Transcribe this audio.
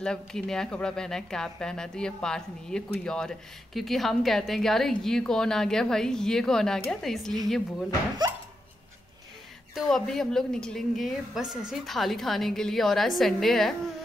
मतलब कि नया कपड़ा पहना है, कैप पहना है, तो ये पार्थ नहीं, ये कोई और है। क्योंकि हम कहते हैं कि अरे ये कौन आ गया भाई, ये कौन आ गया, तो इसलिए ये बोल रहा है। तो अभी हम लोग निकलेंगे बस ऐसे ही थाली खाने के लिए, और आज संडे है।